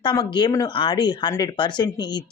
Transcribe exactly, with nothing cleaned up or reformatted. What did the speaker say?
తమ గేమ్ను ఆడి హండ్రెడ్ పర్సెంట్ని.